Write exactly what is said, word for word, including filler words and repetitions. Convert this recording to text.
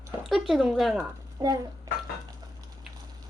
그치, 동생아? 네.